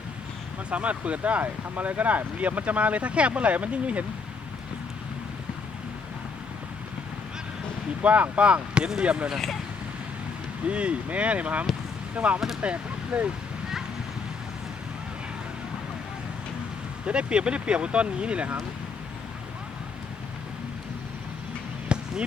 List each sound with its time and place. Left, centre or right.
0.7 s speech: right
8.0 s speech: right
10.7 s speech: right
17.1 s speech: right
21.9 s basketball bounce: right